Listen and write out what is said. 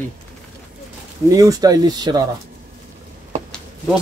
New stylish sharara.